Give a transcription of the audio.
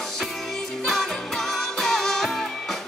She's not another.